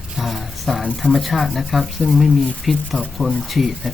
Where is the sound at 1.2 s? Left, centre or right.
Centre.